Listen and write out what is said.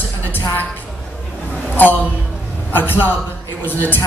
An attack on a club, it was an attack.